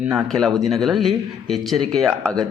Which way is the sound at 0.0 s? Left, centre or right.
Centre.